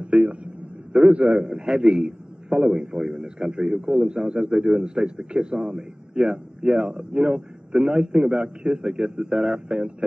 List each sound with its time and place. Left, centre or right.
0.0 s a man's voice: right
1.4 s a man's voice: right